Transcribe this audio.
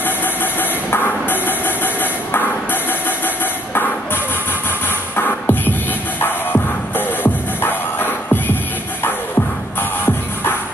(no speech)